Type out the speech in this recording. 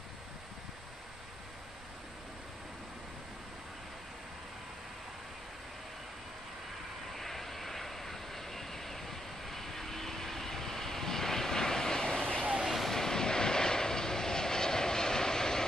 (no speech)